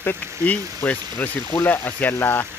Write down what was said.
Y pues recircula hacia la